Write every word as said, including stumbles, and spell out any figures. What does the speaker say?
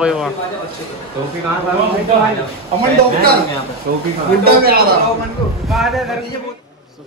अमन doctor बुड्ढा में आ रहा।